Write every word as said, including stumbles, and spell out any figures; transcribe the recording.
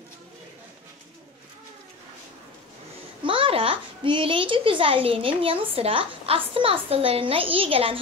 Mağara, büyüleyici güzelliğinin yanı sıra astım hastalarına iyi gelen.